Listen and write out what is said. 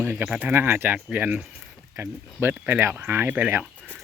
มือกับพัฒนาจากเกวียน กันเบิดไปแล้วหายไปแล้ว